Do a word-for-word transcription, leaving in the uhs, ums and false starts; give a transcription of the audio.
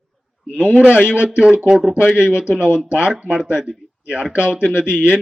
ನೂರ ಐವತ್ತೇಳು ಕೋಟಿ ರೂಪಾಯಿಗೆ ಇವತ್ತು ನಾವು ಒಂದು ಪಾರ್ಕ್ ಮಾಡ್ತಾ ಇದ್ದೀವಿ. ಈ ಅರ್ಕಾವತಿ ನದಿ ಏನ್.